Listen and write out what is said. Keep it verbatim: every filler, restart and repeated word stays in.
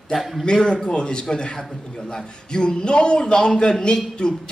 That miracle is going to happen in your life. You no longer need to.